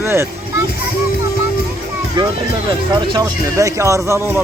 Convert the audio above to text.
Evet. Gördün mü bebeğim, sarı çalışmıyor. Belki arızalı olabilir.